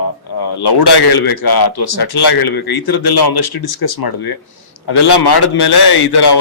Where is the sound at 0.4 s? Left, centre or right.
Left.